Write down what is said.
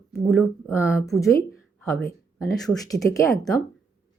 পুজোই হবে, মানে ষষ্ঠী থেকে একদম।